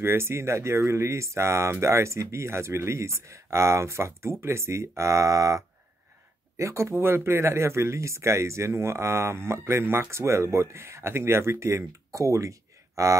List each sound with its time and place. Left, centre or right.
0.0 s speech: right